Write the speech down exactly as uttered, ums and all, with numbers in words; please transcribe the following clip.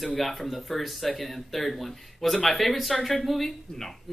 That we got from the first, second, and third one. Was it my favorite Star Trek movie? No.